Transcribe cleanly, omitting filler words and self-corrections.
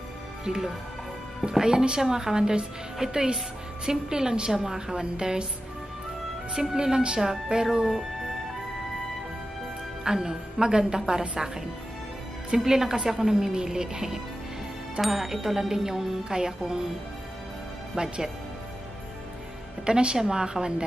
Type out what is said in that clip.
Relo. So, ayan na siya mga kawanders. Ito is simple lang siya mga kawanders. Simple lang siya pero ano, maganda para sa akin. Simple lang kasi ako namimili. Tsaka ito lang din yung kaya kong budget. Ito na siya mga kawanders.